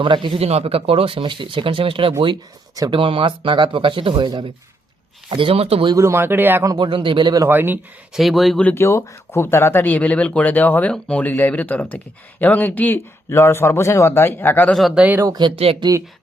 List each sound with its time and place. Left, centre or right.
0.0 s speech: right
6.0 s speech: right
6.2 s a man's voice: right
6.7 s speech: right
7.4 s a man's voice: right
8.1 s speech: centre
8.7 s speech: left
14.9 s a man's voice: centre
15.4 s speech: right